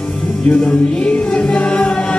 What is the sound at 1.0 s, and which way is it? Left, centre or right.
Music, left.